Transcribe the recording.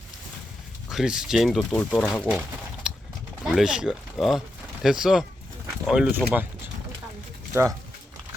크리스 제인도 똘똘하고 블래시가 어? 됐어? 어, 일로 줘봐. 자.